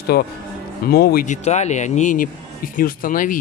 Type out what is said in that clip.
Что новые детали, их не установить.